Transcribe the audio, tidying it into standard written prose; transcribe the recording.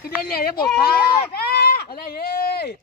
લે એ બોથા. અલે એ.